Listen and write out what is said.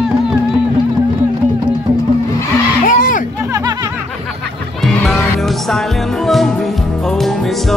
Manu silent blow me, oh me so.